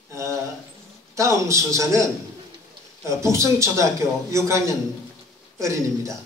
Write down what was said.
다음 순서는 북성초등학교 6학년 어린이입니다.